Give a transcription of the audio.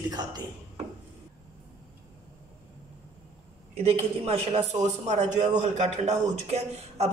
दिखाते हैं। ये देखिए जी माशाल्लाह सॉस हमारा जो है वो हल्का ठंडा हो चुका है। अब।